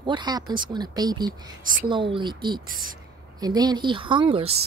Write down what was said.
What happens when a baby slowly eats and then he hungers?